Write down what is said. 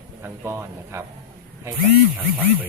ทั้งก้อนนะครับ ให้กับทางฝ่ายบริ